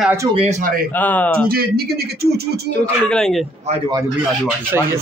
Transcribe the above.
Hatch हो गए हैं सारे। हाँ। चूजे निके निके चू चू चू चू चू निकलेंगे। आ जाओ, आ जाओ भाई, आ जाओ, आ जाओ। सही है।